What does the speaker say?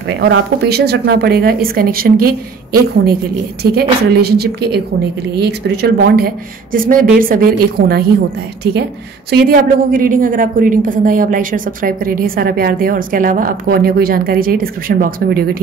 रहे हैं और आपको पेशेंस रखना पड़ेगा इस कनेक्शन के एक होने के लिए, ठीक है, इस रिलेशनशिप के एक होने के लिए। ये एक स्पिरिचुअल बॉन्ड है जिसमें देर सवेर एक होना ही होता है, ठीक है। सो यदि आप लोगों की रीडिंग, अगर आपको रीडिंग पसंद आई, आप like share subscribe करें, ढेर सारा प्यार दें। और उसके अलावा आपको अन्य कोई जानकारी चाहिए, डिस्क्रिप्शन बॉक्स में वीडियो के।